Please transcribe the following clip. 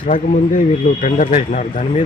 రాకముందే వీళ్ళు టెండర్ వేసినారు. దాని మీద.